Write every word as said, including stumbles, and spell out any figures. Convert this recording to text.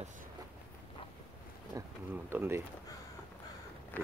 Un montón de, de